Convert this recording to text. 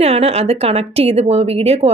ആണ് അത് കണക്ട് ചെയ്ത് പോകുന്നത്. വീഡിയോ.